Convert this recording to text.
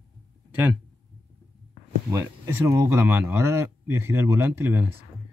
¿Chan? Bueno, eso lo muevo con la mano. Ahora voy a girar el volante y le voy a hacer.